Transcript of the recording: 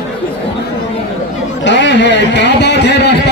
क्या बात है।